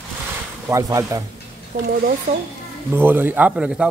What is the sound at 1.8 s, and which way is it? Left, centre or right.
Speech, right.